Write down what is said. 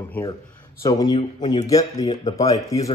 Here. So when you get the bike, these are